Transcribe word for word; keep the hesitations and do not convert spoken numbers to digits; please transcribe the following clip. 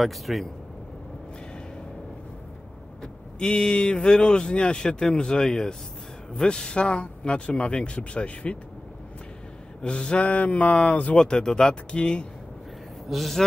Extreme. I wyróżnia się tym, że jest wyższa, znaczy ma większy prześwit, że ma złote dodatki, że